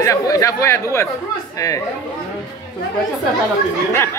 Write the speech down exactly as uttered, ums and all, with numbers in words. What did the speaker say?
Já foi, já foi a duas? É. Você vai te acertar na primeira.